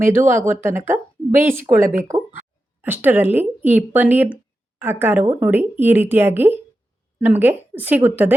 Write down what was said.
ಮೆದುವಾಗುವ ತನಕ ಬೇಯಿಸಿಕೊಳ್ಳಬೇಕು. ಅಷ್ಟರಲ್ಲಿ ಈ ಪನ್ನೀರ್ ಆಕಾರವು ನೋಡಿ ಈ ರೀತಿಯಾಗಿ ನಮಗೆ ಸಿಗುತ್ತದೆ.